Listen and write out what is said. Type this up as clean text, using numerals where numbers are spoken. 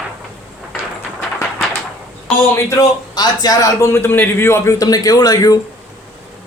તો મિત્રો, આ ચાર આલ્બમનું તમને રિવ્યૂ આપ્યું, તમને કેવું લાગ્યું?